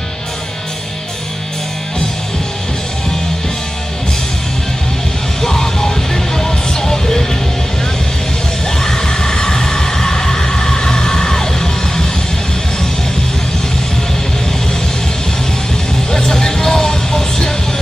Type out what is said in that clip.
Como un libro sobre ese ciclón por siempre.